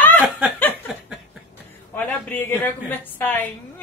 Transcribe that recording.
Olha a briga, ele vai começar, hein?